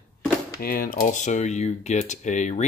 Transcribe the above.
And also you get a